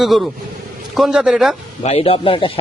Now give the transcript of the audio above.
গরু কোন জাতের এটা? ভাই, এটা আপনার একটা।